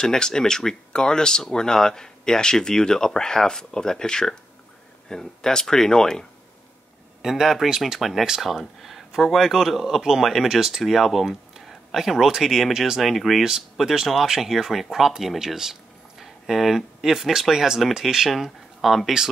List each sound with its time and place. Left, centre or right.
0.0 s speech: centre
7.2 s speech: centre
13.0 s speech: centre
13.4 s speech: centre